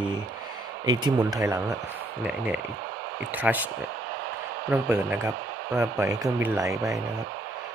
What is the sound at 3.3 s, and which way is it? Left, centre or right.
Speech, centre.